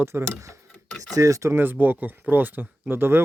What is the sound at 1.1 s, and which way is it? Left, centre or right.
Speech, right.